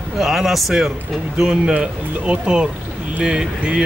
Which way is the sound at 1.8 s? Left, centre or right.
Centre.